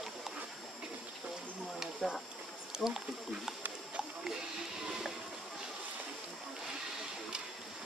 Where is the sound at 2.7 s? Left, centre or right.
Centre.